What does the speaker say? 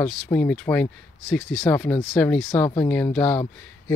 Swinging between 60 something and 70 something, and it